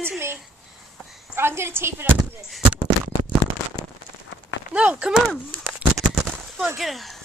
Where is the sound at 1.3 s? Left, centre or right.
Right.